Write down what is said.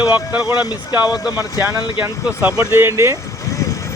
ఒక్కరు కూడా మిస్ కావద్దు. మన ఛానల్కి ఎంతో సపోర్ట్ చేయండి.